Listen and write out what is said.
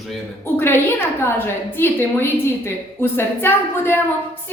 Україна каже: діти мої діти, у серцях будемо всі.